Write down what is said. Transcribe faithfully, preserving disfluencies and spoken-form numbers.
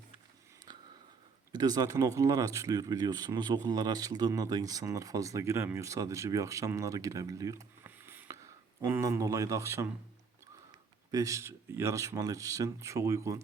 Bir de zaten okullar açılıyor biliyorsunuz. Okullar açıldığında da insanlar fazla giremiyor. Sadece bir akşamları girebiliyor. Ondan dolayı da akşam beş yarışmalar için çok uygun.